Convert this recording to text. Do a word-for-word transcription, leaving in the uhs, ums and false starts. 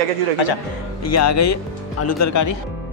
अच्छा, ये आ गई आलू तरकारी।